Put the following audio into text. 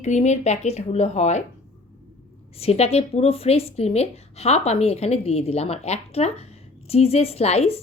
ক্রিমের প্যাকেট হলো হয়, সেটাকে পুরো ফ্রেশ ক্রিমের হাফ আমি এখানে দিয়ে দিলাম, আর একটা চিজের স্লাইস।